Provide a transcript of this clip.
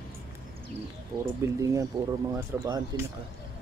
Puro building yan, puro mga trabahante na ka.